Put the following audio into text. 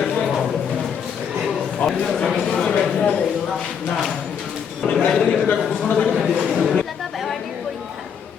Cup অ্যাওয়ার্ডের পরীক্ষা।